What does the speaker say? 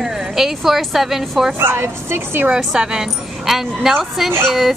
A4745607, and Nelson is